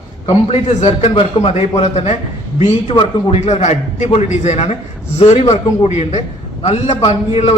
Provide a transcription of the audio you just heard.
Complete jerkin വർക്കും അതേപോലെ തന്നെ ബീറ്റ് വർക്കും കൂടിയിട്ടുള്ള ഒരു അടിപൊളി ഡിസൈനാണ്. സെറി വർക്കും കൂടിയുണ്ട്. നല്ല ഭംഗിയുള്ള.